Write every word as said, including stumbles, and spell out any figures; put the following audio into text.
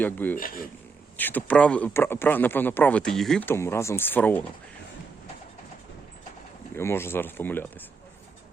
Якби, е, чи то прав, пра, пра, напевно, правити Єгиптом разом з фараоном. Я можу зараз помилятися.